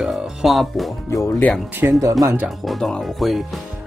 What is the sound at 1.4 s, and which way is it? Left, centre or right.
Speech, left.